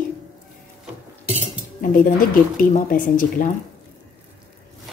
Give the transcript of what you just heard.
நம்ம இதை வந்து கெட்டியமாக பிசைஞ்சிக்கலாம்.